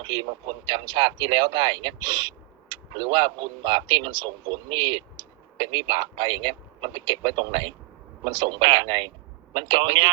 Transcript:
ทีบางคนจำชาติที่แล้วได้อย่างเงี้ย หรือว่าบุญบาปที่มันส่งผลนี่เป็นวิบากไปอย่างเงี้ย มันไปเก็บไว้ตรงไหน มันส่งไปยังไง มันเก็บไว้ที่